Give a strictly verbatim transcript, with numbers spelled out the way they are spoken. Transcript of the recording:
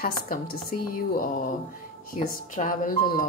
Has come to see you, or he has traveled a lot.